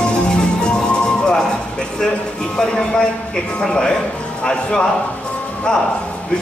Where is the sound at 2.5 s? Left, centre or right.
Centre.